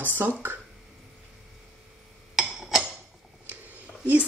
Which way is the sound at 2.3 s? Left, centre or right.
Centre.